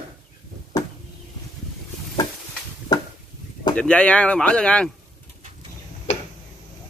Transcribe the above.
Dịnh dây nha, nó mở cho nha.